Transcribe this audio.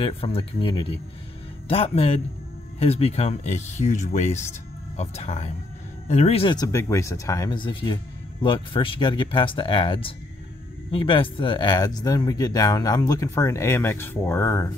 It from the community. .med has become a huge waste of time. And the reason it's a big waste of time is if you look, first you got to get past the ads. You get past the ads, then we get down. I'm looking for an AMX4 or